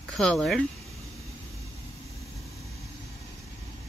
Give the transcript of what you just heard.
Color.